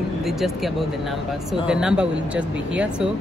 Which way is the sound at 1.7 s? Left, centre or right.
Centre.